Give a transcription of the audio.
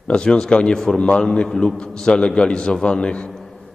Na związkach nieformalnych lub zalegalizowanych.